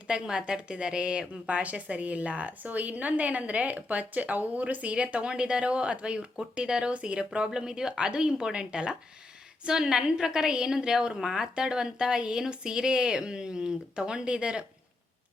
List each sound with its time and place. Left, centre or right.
0.1 s a woman's voice: centre